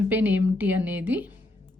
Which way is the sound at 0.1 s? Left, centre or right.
Centre.